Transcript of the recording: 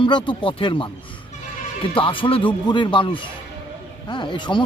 আমরা তো পথের মানুষ, কিন্তু আসলে ধূপগুড়ির মানুষ, হ্যাঁ, এই সমস্ত।